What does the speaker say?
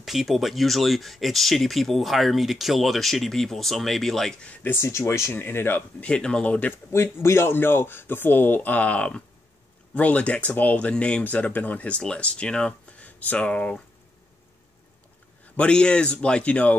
People, but usually it's shitty people who hire me to kill other shitty people. So maybe like this situation ended up hitting him a little different. We don't know the full Rolodex of all the names that have been on his list, you know? So, but he is like, you know,